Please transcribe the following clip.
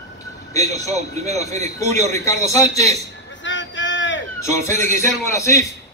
Ellos son, primero alférez Julio Ricardo Sánchez. ¡Presente! Su alférez Guillermo Nasif.